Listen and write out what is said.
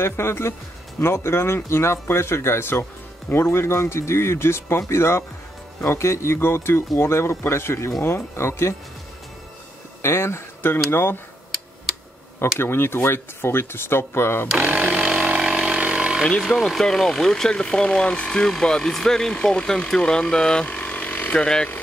Definitely not running enough pressure, guys. So what we're going to do, you just pump it up, okay? You go to whatever pressure you want, okay, and turn it on. Okay, we need to wait for it to stop blinking, and it's gonna turn off. We'll check the front ones too, but it's very important to run the correct